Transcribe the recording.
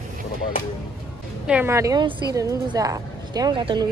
Never mind, they don't see the noodles out. They don't got the noodles.